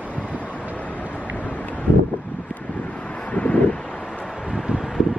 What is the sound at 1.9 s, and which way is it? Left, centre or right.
Wind, left.